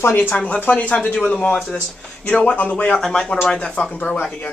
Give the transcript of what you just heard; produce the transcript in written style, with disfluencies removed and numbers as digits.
Plenty of time. We'll have plenty of time to do in the mall after this. You know what? On the way out, I might want to ride that fucking Burwak again.